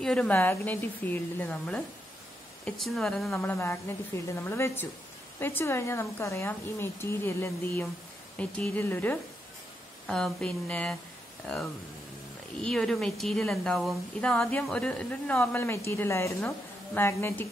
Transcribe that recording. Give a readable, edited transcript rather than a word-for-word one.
ഈ ഒരു മാഗ്നറ്റിക് ഫീൽഡിൽ നമ്മൾ എച്ച് എന്ന് പറയുന്നത് നമ്മളെ മാഗ്നറ്റിക് ഫീൽഡ് നമ്മൾ വെച്ചു കഴിഞ്ഞാൽ നമുക്കറിയാം ഈ മെറ്റീരിയൽ എന്ത് ചെയ്യും, മെറ്റീരിയൽ ഒരു പിന്നെ ഈ ഒരു മെറ്റീരിയൽ എന്താവും, ഇതാദ്യം ഒരു നോർമൽ മെറ്റീരിയൽ ആയിരുന്നു, മാഗ്നറ്റിക്.